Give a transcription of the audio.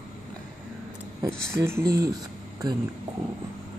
Actually, it's kinda cool.